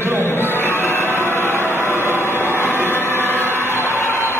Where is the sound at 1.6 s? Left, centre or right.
Left.